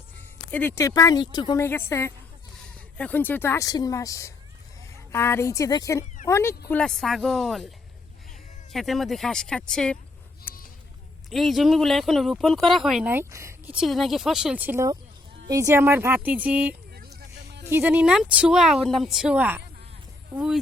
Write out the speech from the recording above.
এদিকটায় পানি একটু কমে গেছে এখন, যেহেতু আশ্বিন মাস। আর এই যে দেখেন অনেকগুলা ছাগল ক্ষেতের মধ্যে ঘাস খাচ্ছে। এই জমিগুলো এখনো রোপণ করা হয় নাই, কিছুদিন আগে ফসল ছিল। এই যে আমার ভাতিজি, কি জানি নাম, ছোয়া, ওর নাম ছোয়া। ওই।